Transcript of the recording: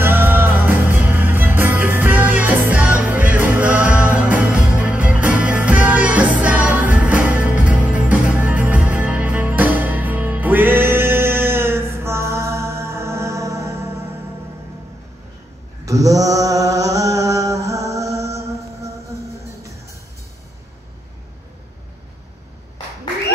Love. You fill yourself with love. You fill yourself with my blood.